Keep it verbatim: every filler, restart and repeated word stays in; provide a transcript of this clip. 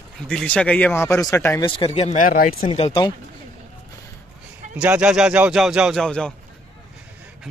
दिलीशा गई है वहाँ पर, उसका टाइम वेस्ट कर गया। मैं राइट से निकलता हूँ। जा जा जा जाओ जाओ जाओ जाओ जाओ।